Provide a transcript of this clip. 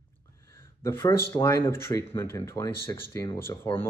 The first line of treatment in 2016 was a hormonal